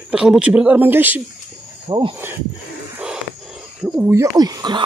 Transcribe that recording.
Nakalabot si Brad Arman, guys. Oh. Uya, oy.